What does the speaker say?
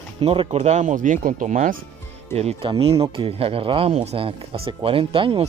No recordábamos bien con Tomás el camino que agarrábamos hace 40 años.